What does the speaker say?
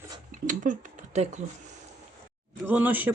Боже, потекло. Воно ще.